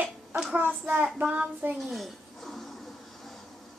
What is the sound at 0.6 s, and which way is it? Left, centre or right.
A child's voice, right.